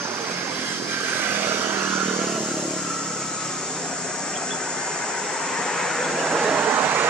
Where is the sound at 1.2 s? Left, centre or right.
Right.